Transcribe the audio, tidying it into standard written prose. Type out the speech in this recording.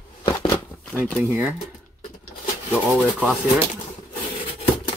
Same thing here. Go all the way across here.